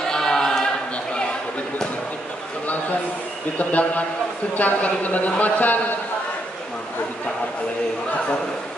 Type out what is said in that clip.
Ternyata mampu diputar langsung ditendangkan kencang tadi tendangan macan, mampu ditahan oleh kiper.